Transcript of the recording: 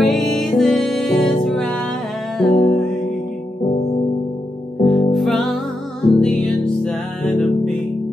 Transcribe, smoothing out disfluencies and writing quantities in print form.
Praises rise from the inside of me.